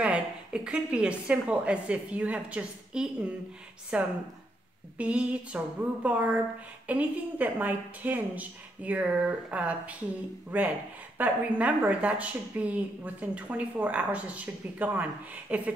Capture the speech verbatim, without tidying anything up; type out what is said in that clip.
Red, it could be as simple as if you have just eaten some beets or rhubarb, anything that might tinge your uh, pee red. But remember, that should be within twenty-four hours, it should be gone. If it